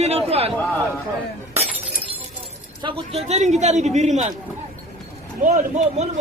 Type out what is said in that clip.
Tse dingwe ke tsa di dibiri man. Mo.